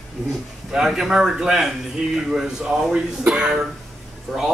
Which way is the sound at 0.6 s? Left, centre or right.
Centre.